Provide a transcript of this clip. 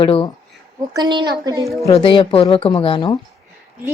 ఒకనినొకడు హృదయపూర్వకముగాను.